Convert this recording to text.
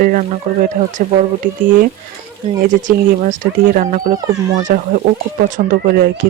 রান্না করবো। এটা হচ্ছে বরবটি দিয়ে এই যে চিংড়ি মাছটা দিয়ে রান্না করলে খুব মজা হয়, ও খুব পছন্দ করে আর কি।